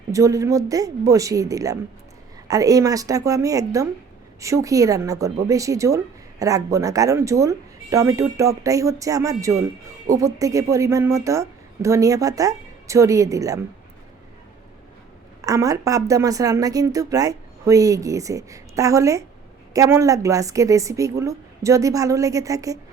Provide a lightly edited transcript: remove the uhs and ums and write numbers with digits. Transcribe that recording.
ঝোলের মধ্যে বসিয়ে দিলাম। আর এই মাছটাকেও আমি একদম শুকিয়ে রান্না করব, বেশি ঝোল রাখবো না, কারণ ঝোল টমেটোর টকটাই হচ্ছে আমার ঝোল। উপর থেকে পরিমাণ মতো ধনিয়া পাতা ছড়িয়ে দিলাম। আমার পাবদা মাছ রান্না কিন্তু প্রায় হয়েই গিয়েছে। তাহলে কেমন লাগলো আজকের রেসিপিগুলো? যদি ভালো লেগে থাকে।